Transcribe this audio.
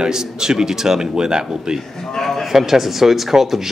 It's to be determined where that will be. Fantastic. So it's called the